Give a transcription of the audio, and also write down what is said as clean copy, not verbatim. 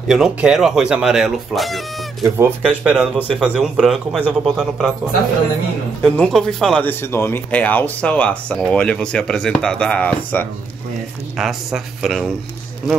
Eu não quero arroz amarelo, Flávio. Eu vou ficar esperando você fazer um branco, mas eu vou botar no prato. Açafrão, né, menino? Eu nunca ouvi falar desse nome. É alça ou aça? Olha, você é apresentada a aça. Conhece? Açafrão. Não.